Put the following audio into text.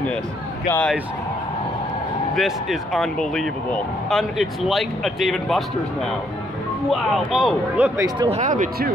Guys, this is unbelievable. It's like a Dave & Buster's now. Wow. Oh, look, they still have it too.